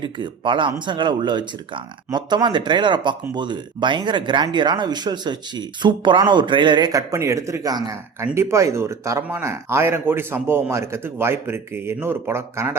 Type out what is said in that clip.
இருக்கு. பல அம்சங்களை உள்ள வச்சிருக்காங்க. மொத்தமா இந்த ட்ரெய்லரை பார்க்கும்போது பயங்கர கிராண்டியரான விஷுவல்ஸ் வச்சு சூப்பரான ஒரு ட்ரெய்லரே கட் பண்ணி எடுத்திருக்காங்க. கண்டிப்பா இது ஒரு தரமான 1000 கோடி சம்பவமா இருக்கிறதுக்கு வாய்ப்பு இருக்கு. என்ன ஒரு படம் கன்னடா.